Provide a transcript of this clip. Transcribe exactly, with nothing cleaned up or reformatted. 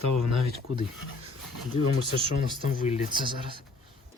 Ставив навіть куди. Дивимося, що у нас там виллється зараз.